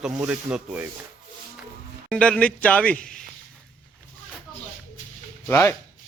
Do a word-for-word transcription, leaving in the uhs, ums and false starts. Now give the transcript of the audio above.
તો મુહૂર્ત નહોતું આવ્યું. અંદરની ચાવી લાય.